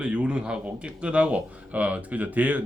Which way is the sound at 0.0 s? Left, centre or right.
Right.